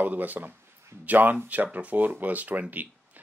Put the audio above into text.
வசனம். John chapter 4 verse 20.